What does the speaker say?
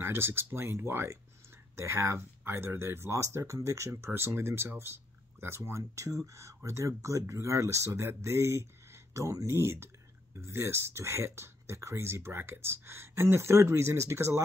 I just explained why. They have either they've lost their conviction personally themselves, that's one. Two, or they're good regardless, so that they don't need this to hit the crazy brackets. And the third reason is because a lot